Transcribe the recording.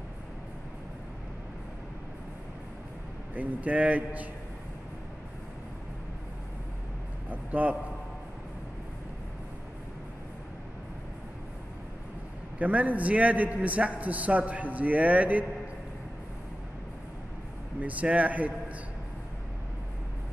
إنتاج الطاقة. كمان زيادة مساحة السطح، زيادة مساحة.